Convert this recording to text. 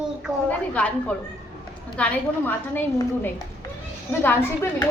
তুমি খালি গান করো, গানের কোনো মাথা নেই মুন্ডু নেই। তুমি গান শিখবে? মিঠাই।